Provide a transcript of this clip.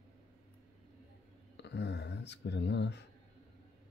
That's good enough.